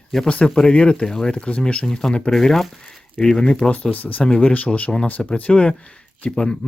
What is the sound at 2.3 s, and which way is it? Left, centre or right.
Speech, centre.